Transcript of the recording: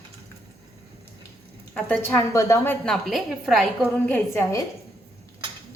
आता छान बदाम आहेत ना आपले, हे फ्राय करून घ्यायचे आहेत.